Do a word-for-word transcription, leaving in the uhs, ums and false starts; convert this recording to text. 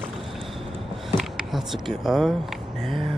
That's a good. Oh, now.